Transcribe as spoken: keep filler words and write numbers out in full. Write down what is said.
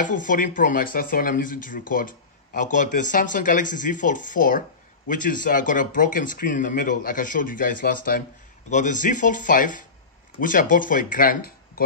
iPhone fourteen Pro Max, that's the one I'm using to record. I've got the Samsung Galaxy Z Fold four, which is uh, got a broken screen in the middle, like I showed you guys last time. I got the Z Fold five, which I bought for a grand. Got